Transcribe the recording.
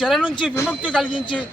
చెర నుంచి విముక్తి కలిగించి.